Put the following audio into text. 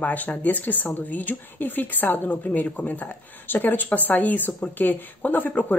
Abaixo na descrição do vídeo e fixado no primeiro comentário. Já quero te passar isso porque quando eu fui procurar